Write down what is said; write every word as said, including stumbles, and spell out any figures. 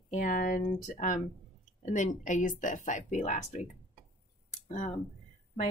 And, um, and then I used the five B last week. Um, my